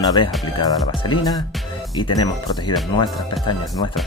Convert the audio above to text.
Una vez aplicada la vaselina y tenemos protegidas nuestras pestañas, nuestras